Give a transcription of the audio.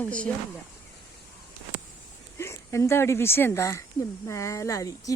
എന്താ അവിടെ വിഷയം? എന്താ? മേലാതി.